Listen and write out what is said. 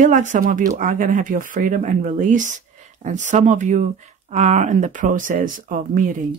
Feel like some of you are going to have your freedom and release, and some of you are in the process of meeting.